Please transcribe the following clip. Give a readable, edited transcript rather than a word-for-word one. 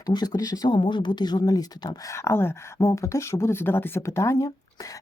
Тому що, скоріше всього, можуть бути і журналісти там. Але мова про те, що будуть задаватися питання.